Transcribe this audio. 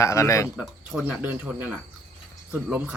กันแรง มีคนแบบชนอ่ะเดินชนกันอ่ะ สุดล้มขา